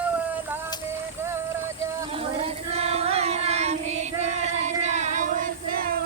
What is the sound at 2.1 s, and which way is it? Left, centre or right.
Child singing, right.